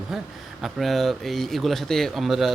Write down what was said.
হ্যাঁ, আপনারা এগুলোর সাথে আমরা।